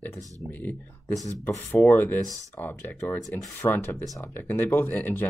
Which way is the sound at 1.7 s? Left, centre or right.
Left.